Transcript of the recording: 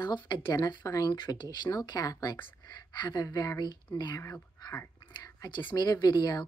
Self-identifying traditional Catholics have a very narrow heart. I just made a video.